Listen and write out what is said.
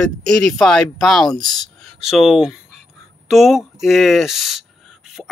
85 pounds. So 2 is